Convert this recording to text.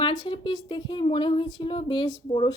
মাছের পিস দেখেই মনে হয়েছিল বেশ বড়।